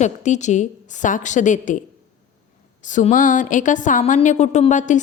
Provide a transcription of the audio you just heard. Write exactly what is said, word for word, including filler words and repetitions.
शक्तीची साक्ष देते. सुमन एका सामान्य कुटुंबातील.